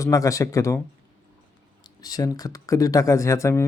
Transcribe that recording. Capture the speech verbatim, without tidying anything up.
नका शक्यतो. शेणखत कधी टाकायचं ह्याचा मी.